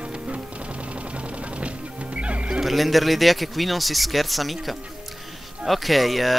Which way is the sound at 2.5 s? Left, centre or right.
Centre.